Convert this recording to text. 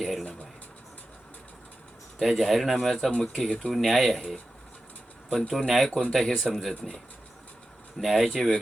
जाहीरनामा आहे. त्या जाहीरनाम्याचा मुख्य हेतू न्याय आहे, पण तो न्याय कोणता हे समजत नाही. न्यायाचे.